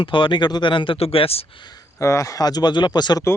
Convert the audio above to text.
फवारणी करतो त्यानंतर तो गॅस आजूबाजूला पसरतो.